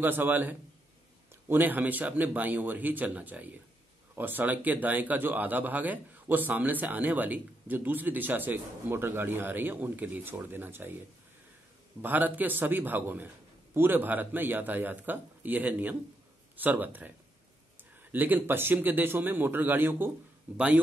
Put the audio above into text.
का सवाल है, उन्हें हमेशा अपने बाईं ओर ही चलना चाहिए और सड़क के दाएं का जो आधा भाग है वो सामने से आने वाली जो दूसरी दिशा से मोटर गाड़ियां आ रही हैं उनके लिए छोड़ देना चाहिए। भारत के सभी भागों में, पूरे भारत में यातायात का यह नियम सर्वत्र है। लेकिन पश्चिम के देशों में मोटर गाड़ियों को बाईं।